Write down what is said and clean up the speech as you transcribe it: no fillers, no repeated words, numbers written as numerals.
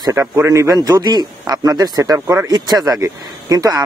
Set করে নেবেন, যদি আপনাদের সেট করার ইচ্ছা জাগে। কিন্তু।